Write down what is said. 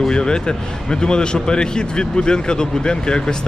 Уявити. Ми думали, що перехід від будинка до будинка якось.